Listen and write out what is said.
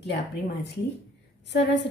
એટલે આપણી માછલી સરસ.